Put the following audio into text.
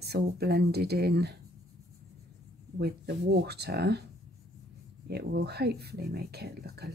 It's all blended in with the water. It will hopefully make it look a